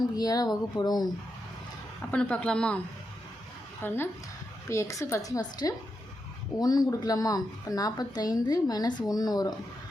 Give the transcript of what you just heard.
ஏழாக வகுப்படும் அப்படின்னு பார்க்கலாமா? பாருங்கள், இப்போ எக்ஸு ஃபஸ்ட்டு 1 கொடுக்கலாமா? இப்போ 45 மைனஸ் 1 வரும்.